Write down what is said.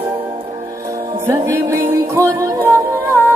Dạy mình khôn lớn.